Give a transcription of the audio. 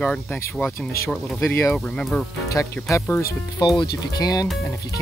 Garden. Thanks for watching this short little video. Remember, protect your peppers with the foliage if you can, and if you